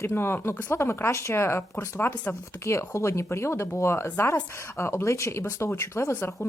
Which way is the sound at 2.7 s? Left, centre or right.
Left.